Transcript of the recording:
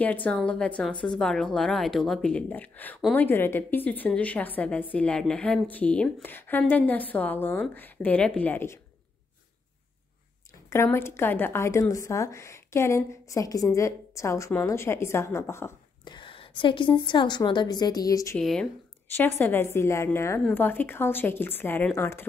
Digər canlı və cansız varlıqlara aid ola bilirlər. Ona görə də biz üçüncü şəxs əvəzliklərinə həm kim, həm də nə sualın verə bilərik. Qrammatik qayda aydındırsa, gəlin 8-ci çalışmanın izahına baxaq. 8-ci çalışmada bizə deyir ki, şəxs əvəzliklərinə müvafiq hal şəkilçilərini artırmaqla.